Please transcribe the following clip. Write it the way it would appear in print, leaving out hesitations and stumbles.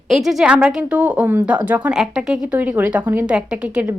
এই যে আমরা কিন্তু যখন একটা কেকই তৈরি করি তখন কিন্তু একটা কেকের